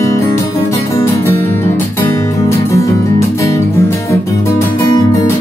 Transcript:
(no speech)